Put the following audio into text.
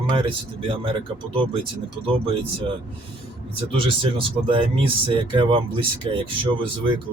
Америці, тобі Америка подобається, не подобається. І це дуже сильно складає місце, яке вам близьке. Якщо ви звикли.